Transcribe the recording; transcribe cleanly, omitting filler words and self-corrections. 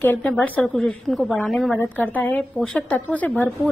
Scalp में blood circulation को बढ़ाने में मदद करता है। पोषक तत्वों से भरपूर।